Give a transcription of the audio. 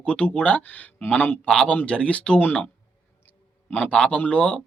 మొక్కుతూ కూడా మనం పాపం జరిగిస్తూ ఉన్నాం. మన పాపంలో.